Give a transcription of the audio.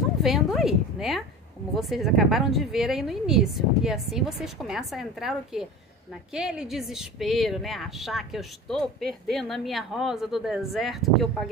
Estão vendo aí, né? Como vocês acabaram de ver aí no início. E assim vocês começam a entrar o quê? Naquele desespero, né? Achar que eu estou perdendo a minha rosa do deserto que eu paguei.